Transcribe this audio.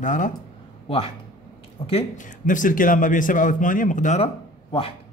مقداره 1. okay، نفس الكلام ما بين 7 و8 مقداره 1.